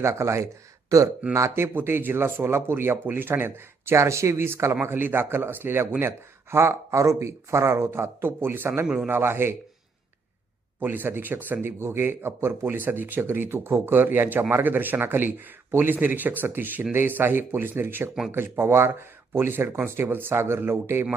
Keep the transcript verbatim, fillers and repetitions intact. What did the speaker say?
दाखल आहेत. तर नातेपुते, जिल्हा सोलापूर या पोलीस ठाण्यात चारशे वीस कलमाखाली दाखल असलेल्या गुन्ह्यात हा आरोपी फरार होता. तो पोलिसांना मिळून आला आहे. पोलीस अधीक्षक संदीप घोगे, अप्पर पोलीस अधीक्षक रितू खोकर यांच्या मार्गदर्शनाखाली पोलीस निरीक्षक सतीश शिंदे, सहाय्यक पोलीस निरीक्षक Pankaj Pawar, police head constable सागर लवटे.